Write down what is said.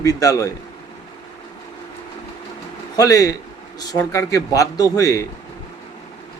বিদ্যালয়ে। ফলে সরকারকে বাধ্য হয়ে।